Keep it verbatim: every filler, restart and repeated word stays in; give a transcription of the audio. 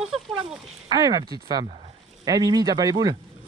Sauf pour la montée. Allez, ma petite femme. Eh, Mimi, t'as pas les boules?